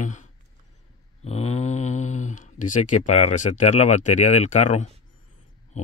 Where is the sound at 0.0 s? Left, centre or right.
Left.